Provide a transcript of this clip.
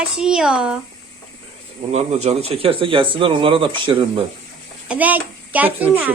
Başlıyor. Onların da canı çekerse gelsinler, onlara da pişiririm ben. Evet, gelsinler.